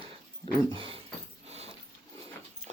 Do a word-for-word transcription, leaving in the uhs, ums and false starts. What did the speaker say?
Doon.